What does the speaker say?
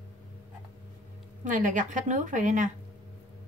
Này là gặt hết nước rồi đây nè.